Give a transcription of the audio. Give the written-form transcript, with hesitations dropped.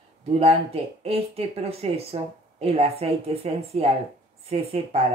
Durante este proceso, el aceite esencial se separa.